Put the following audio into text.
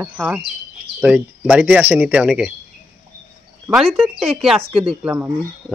খাওয়া। তো এই বাড়িতে আসে নিতে অনেকে? বাড়িতে তো একে আজকে দেখলাম আমি।